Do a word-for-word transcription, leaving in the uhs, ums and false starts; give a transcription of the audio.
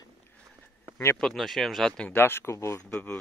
Nie podnosiłem żadnych daszków, bo by był.